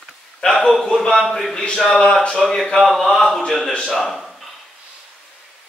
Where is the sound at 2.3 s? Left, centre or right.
Centre.